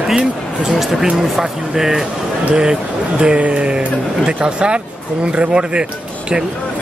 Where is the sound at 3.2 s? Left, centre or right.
Right.